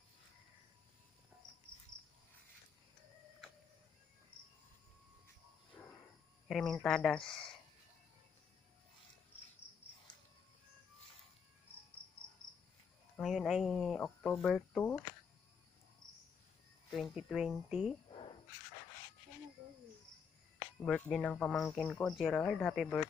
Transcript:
Rementadas. Ngayon ay October 2, 2020. Birthday ng pamangkin ko, Gerald. Happy birthday.